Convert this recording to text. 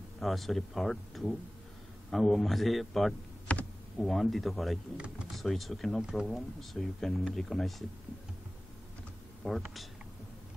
Sorry, part 2. Ang o maje part 1 dito horai. So it's okay, no problem. So you can recognize it part.